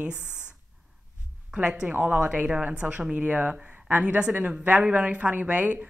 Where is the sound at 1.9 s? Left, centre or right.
Right.